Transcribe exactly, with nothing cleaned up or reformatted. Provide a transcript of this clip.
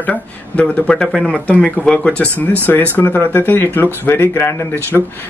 దుపట్టా పైన మొత్తం మీకు వర్క్ వచ్చేస్తుంది. సో వేసుకున్న తర్వాత అయితే it looks very grand and rich look.